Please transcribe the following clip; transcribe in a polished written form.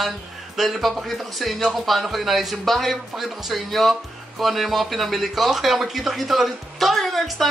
Dahil ipapakita ko sa inyo kung paano ko inayos yung bahay, ipapakita ko sa inyo kung ano yung mga pinamili ko. Kaya magkita-kita ulit tayo next time.